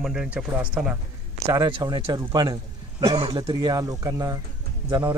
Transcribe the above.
मंडळींच्या पुढे असताना चारा छावण्याच्या रूपानं नाही म्हटलं तरी या लोकांना जनावर.